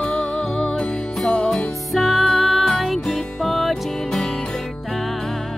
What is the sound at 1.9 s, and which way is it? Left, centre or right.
Music, centre.